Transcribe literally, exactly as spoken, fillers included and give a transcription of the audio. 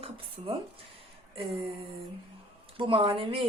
Kapısının e, bu manevi.